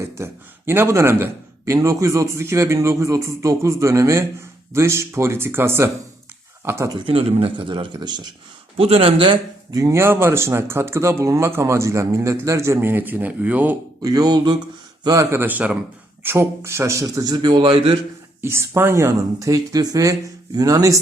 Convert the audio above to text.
Etti. Yine bu dönemde 1932 ve 1939 dönemi dış politikası Atatürk'ün ölümüne kadar arkadaşlar. Bu dönemde dünya barışına katkıda bulunmak amacıyla Milletler Cemiyeti'ne üye olduk ve arkadaşlarım, çok şaşırtıcı bir olaydır. İspanya'nın teklifi Yunanistan.